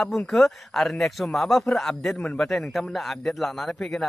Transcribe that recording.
बुंखो आरो नेक्स्टआव माबाफोर आपडेट मोनबाथाय नोंथांमोननो आपडेट लानानै फैगोन।